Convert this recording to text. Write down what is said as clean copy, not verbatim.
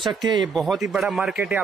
सकते हैं ये बहुत ही बड़ा मार्केट है।